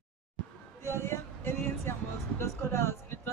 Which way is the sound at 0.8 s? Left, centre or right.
Left.